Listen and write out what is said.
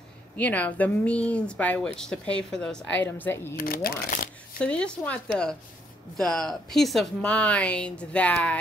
you know, the means by which to pay for those items that you want. So they just want the peace of mind that